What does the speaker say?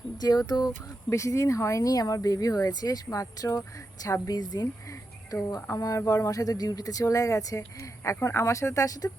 যেহেতু বেশি দিন হয়নি আমার বেবি হয়েছে, মাত্র 26 দিন। তো আমার বড় মশাই তো ডিউটিতে চলে গেছে, এখন আমার সাথে তার সাথে।